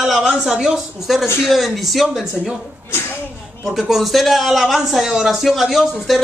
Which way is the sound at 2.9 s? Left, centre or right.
Left.